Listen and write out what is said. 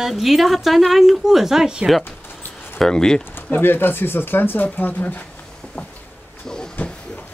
Jeder hat seine eigene Ruhe, sag ich ja. Ja, irgendwie. Aber das hier ist das kleinste Apartment. So.